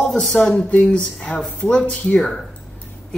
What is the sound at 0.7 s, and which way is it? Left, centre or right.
Speech, left.